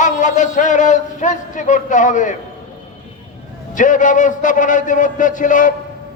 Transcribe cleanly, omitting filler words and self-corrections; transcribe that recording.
বাংলাদেশের সৃষ্টি করতে হবে। যে ব্যবস্থাপনা ইতিমধ্যে ছিল।